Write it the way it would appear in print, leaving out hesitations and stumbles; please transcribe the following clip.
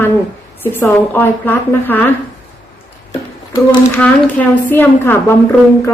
12 ออยพลัสนะคะ รวมทั้งแคลเซียมค่ะบำรุงก